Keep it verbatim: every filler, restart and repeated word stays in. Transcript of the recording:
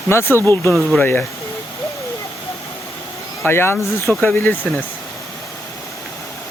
Nasıl buldunuz burayı? Ayağınızı sokabilirsiniz.